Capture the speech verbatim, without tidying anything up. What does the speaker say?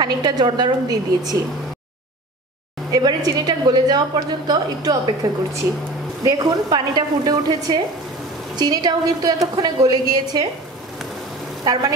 খানিকটা জর্দা রং দিয়ে দিয়েছি। এবারে চিনিটা গলে যাওয়া পর্যন্ত একটু অপেক্ষা করছি। দেখুন পানিটা ফুটে উঠেছে, চিনিটাও কিন্তু এতক্ষণে গলে গিয়েছে। তার মানে।